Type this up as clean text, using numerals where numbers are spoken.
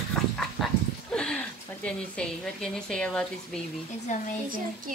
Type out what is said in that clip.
What can you say? What can you say about this baby? It's amazing.